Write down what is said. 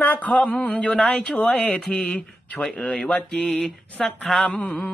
น้าคอมอยู่ไหนช่วยที ช่วยเอ่ยวาจีสักคำ